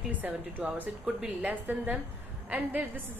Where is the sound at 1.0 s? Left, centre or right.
Centre.